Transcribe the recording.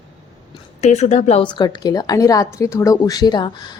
ते सुद्धा blouse cut केलं आणि रात्री थोडं उशिरा.